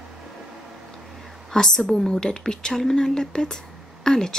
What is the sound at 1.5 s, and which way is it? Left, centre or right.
A woman's voice, centre.